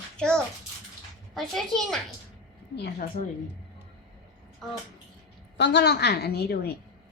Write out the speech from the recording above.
ชื่อไปชื่อที่ไหน เนี่ยซอโซ่อยู่นี่ อ๋อ ปองก็ลองอ่านอันนี้ดูนี่